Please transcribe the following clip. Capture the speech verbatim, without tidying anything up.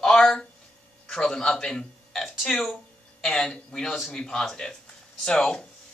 R, curl them up in F two, and we know it's gonna be positive. So